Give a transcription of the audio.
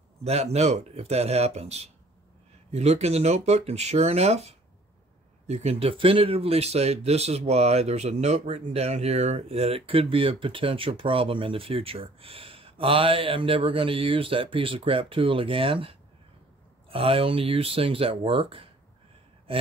that note if that happens. You look in the notebook and sure enough, you can definitively say this is why there's a note written down here that it could be a potential problem in the future. I am never going to use that piece of crap tool again. I only use things that work.